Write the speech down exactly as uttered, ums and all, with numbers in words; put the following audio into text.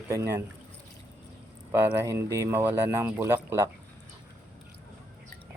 Ganyan. Para hindi mawala ng bulaklak.